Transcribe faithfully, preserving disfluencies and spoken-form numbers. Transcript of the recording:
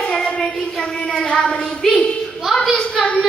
Celebrating Communal Harmony Week. What is communal?